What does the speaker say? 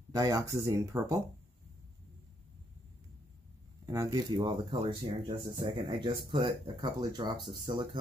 Dioxazine Purple. And I'll give you all the colors here in just a second. I just put a couple of drops of